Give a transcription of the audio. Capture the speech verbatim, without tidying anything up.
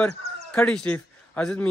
खड़ी शरीफ हज़रत।